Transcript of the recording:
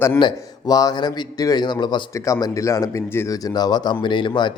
തന്നെ വാഹനം വിറ്റ് കഴിഞ്ഞ് നമ്മൾ ഫസ്റ്റ് കമൻറ്റിലാണ് പിൻ ചെയ്ത് വെച്ചിട്ടുണ്ടാവുക. തമ്പനയിൽ മാറ്റി.